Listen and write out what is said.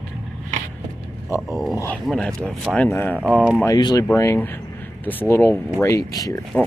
Uh-oh, I'm gonna have to find that. I usually bring this little rake here. Oh,